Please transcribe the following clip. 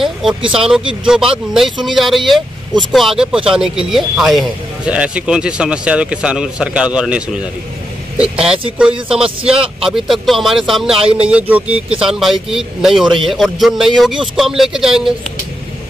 और किसानों की जो बात नहीं सुनी जा रही है उसको आगे पहुंचाने के लिए आए हैं। ऐसी कौन सी समस्या जो किसानों की सरकार द्वारा नहीं सुनी जा रही? तो ऐसी कोई समस्या अभी तक तो हमारे सामने आई नहीं है जो कि किसान भाई की नहीं हो रही है, और जो नहीं होगी उसको हम लेके जाएंगे।